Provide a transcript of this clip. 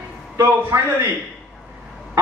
To finally.